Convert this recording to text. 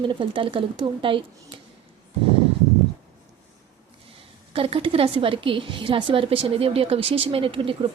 ఫలితాలు కలుగుతూ ఉంటాయి. కర్కాటక రాశి వారికి ఈ రాశి వారిపై శనిదేవుడి యొక్క విశేషమైనటువంటి కృప.